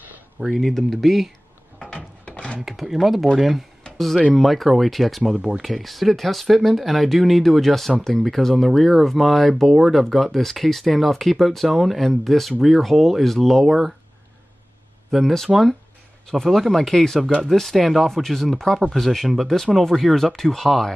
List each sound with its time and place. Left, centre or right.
0.6 s speech: centre
1.8 s wood: left
2.6 s speech: centre
5.3 s speech: right
5.6 s speech: centre
15.0 s speech: centre
15.3 s speech: centre
19.4 s speech: centre